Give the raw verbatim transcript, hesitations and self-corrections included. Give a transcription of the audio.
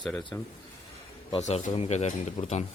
Göstərəcəm. Bacardığım qədər indi buradan.